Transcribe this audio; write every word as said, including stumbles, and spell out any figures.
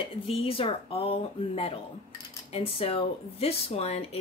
These are all metal. And so this one